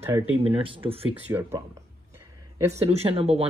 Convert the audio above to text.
30 minutes to fix your problem. If solution number one